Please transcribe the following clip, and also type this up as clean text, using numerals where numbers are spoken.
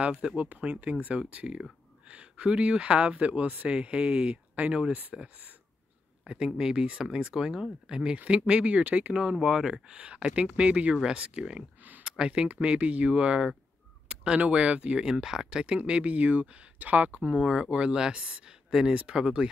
That will point things out to you? Who do you have that will say, hey, I noticed this. I think maybe something's going on. I may think maybe you're taking on water. I think maybe you're rescuing. I think maybe you are unaware of your impact. I think maybe you talk more or less than is probably